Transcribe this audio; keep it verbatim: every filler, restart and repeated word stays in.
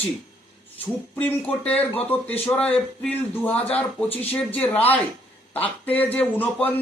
Supreme কোর্টের গত তেসরা এপ্রিল দু হাজার পঁচিশের যে রায়, তাতে যে উনপঞ্চাশ।